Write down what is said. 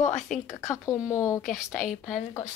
Got, I think, a couple more gifts to open. I've got